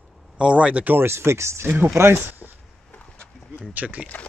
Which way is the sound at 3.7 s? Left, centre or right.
Right.